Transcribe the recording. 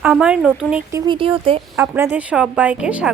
আমার নতুন একটি ভিডিওতে আপনাদের সবাইকে স্বাগত।